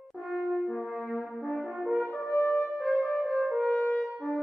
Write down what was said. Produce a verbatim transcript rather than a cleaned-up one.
(no speech)